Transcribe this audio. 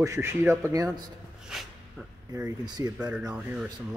Push your sheet up against. Here you can see it better down here with some